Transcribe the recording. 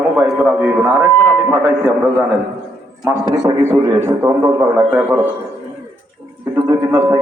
ভাই তো রাজি হইব না। আরেকবার আমি ফাটাইছি, আমরা জানেন, মাস 3 থেকে চলে এসেছে, তখন 10-12 লাখ টাকা খরচ, কিন্তু 2-3 মাস।